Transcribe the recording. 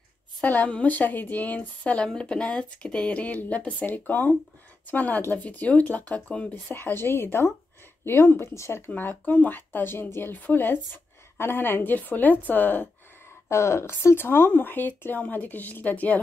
سلام مشاهدين، سلام البنات، كدايرين؟ لاباس عليكم؟ نتمنى هذا الفيديو يتلقاكم بصحة جيدة. اليوم بغيت نشارك معكم واحد الطاجين ديال الفولات. أنا هنا عندي الفولات، غسلتهم وحيدت لهم هذيك الجلدة ديالهم.